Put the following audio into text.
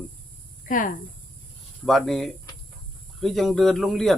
ค่ะ บัดนี้คือยังเดินโรงเรียน